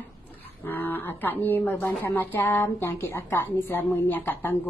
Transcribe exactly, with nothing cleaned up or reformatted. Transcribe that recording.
Ha, akak ni bermacam-macam penyakit akak ni selama ni akak tanggung.